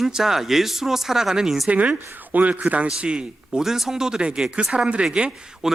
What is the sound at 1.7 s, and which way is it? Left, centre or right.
Speech, right.